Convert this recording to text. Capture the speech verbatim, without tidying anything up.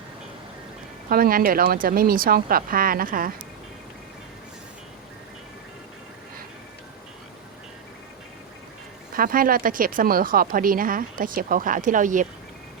เพราะไม่งั้นเดี๋ยวเรามันจะไม่มีช่องกลับผ้านะคะ พับให้รอยตะเข็บเสมอขอบพอดีนะคะ ตะเข็บขาวๆที่เราเย็บ